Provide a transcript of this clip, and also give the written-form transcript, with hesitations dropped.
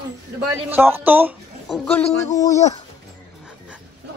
Dubali Sakto. Ang galing ni kuya.